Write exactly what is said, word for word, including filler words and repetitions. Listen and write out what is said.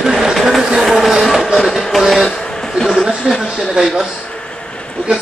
先行です。接続なしで発車願います。お客